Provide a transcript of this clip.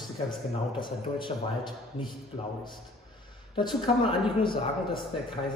Ganz genau, dass ein deutscher Wald nicht blau ist. Dazu kann man eigentlich nur sagen, dass der Kaiser